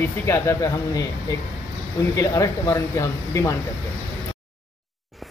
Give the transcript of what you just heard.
इसी के आधार पर हम उन्हें एक उनके लिए अरेस्ट वारंट की हम डिमांड करते हैं।